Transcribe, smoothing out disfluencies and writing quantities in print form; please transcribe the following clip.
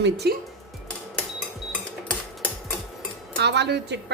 మిర్చి, ఆవాలు.